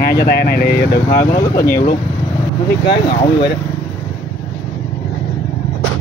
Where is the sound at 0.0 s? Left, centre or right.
Left.